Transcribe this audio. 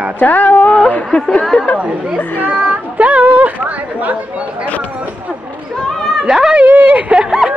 Ciao! Ciao! Dai!